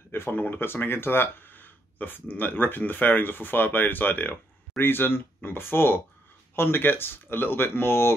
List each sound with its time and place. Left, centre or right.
0.1 s speech: left